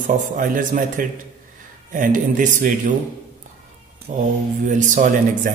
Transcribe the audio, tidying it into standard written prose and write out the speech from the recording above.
Of Euler's method, and in this video we will solve an example.